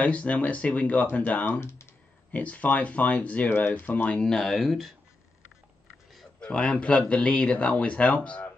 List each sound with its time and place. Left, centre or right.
0.0 s speech: left
1.6 s speech: left
2.3 s speech: left
4.2 s speech: centre
6.4 s speech: centre